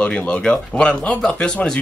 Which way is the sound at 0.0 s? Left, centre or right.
Left.